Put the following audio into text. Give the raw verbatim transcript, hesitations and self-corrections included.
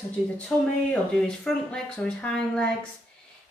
Or do the tummy, or do his front legs or his hind legs.